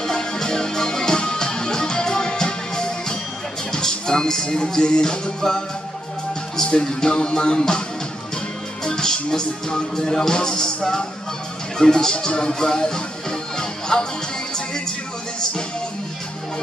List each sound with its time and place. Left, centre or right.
0.0 s music: left
3.7 s speech: left
6.5 s speech: left
7.1 s music: left
7.3 s music: left
8.8 s music: centre